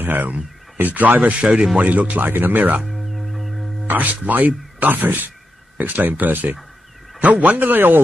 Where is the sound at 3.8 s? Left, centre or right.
Right.